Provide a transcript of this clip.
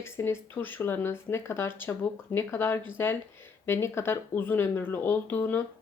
Turşularınız ne kadar çabuk, ne kadar güzel ve ne kadar uzun ömürlü olduğunu.